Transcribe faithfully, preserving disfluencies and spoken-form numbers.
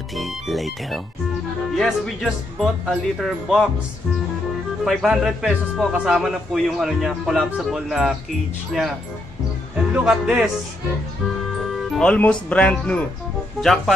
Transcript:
Later. Yes, we just bought a litter box. five hundred pesos po, kasama na po yung ano niya, collapsible na cage niya. And look at this! Almost brand new. Jackpot.